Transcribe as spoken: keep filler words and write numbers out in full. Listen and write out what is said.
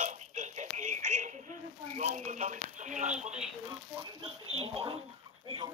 De astea, că e greu. Eu am învățat decât să fiu la școală și am de școală. Eu.